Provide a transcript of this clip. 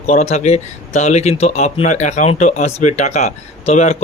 করা থাকে, তাহলে কিন্তু আপনার অ্যাকাউন্টেও আসবে টাকা। তবে আর।